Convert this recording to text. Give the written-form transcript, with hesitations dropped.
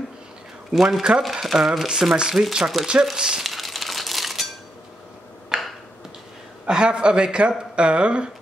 1 cup of semi-sweet chocolate chips, a half of a cup of